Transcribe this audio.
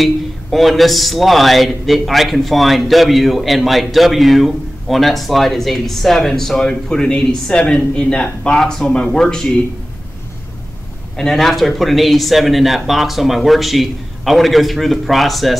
On this slide that I can find W, and my W on that slide is 87, so I would put an 87 in that box on my worksheet. And then after I put an 87 in that box on my worksheet, I want to go through the process.